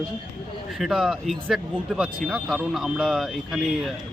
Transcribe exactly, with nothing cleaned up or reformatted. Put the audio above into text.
সেটা এক্স্যাক্ট বলতে পারছি না, কারণ আমরা এখানে।